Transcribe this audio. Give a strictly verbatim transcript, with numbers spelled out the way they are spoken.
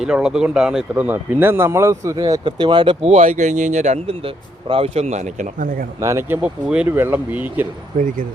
വെയിലുള്ളത് കൊണ്ടാണ് ഇത്ര ന- പിന്നെ നമ്മൾ കൃത്യമായിട്ട് പൂവായി കഴിഞ്ഞ് കഴിഞ്ഞാൽ രണ്ടും ത- പ്രാവശ്യം നനയ്ക്കണം. നനയ്ക്കണം. നനയ്ക്കുമ്പോൾ പൂവേൽ വെള്ളം വീഴിക്കരുത്. പേടിക്കരുത്.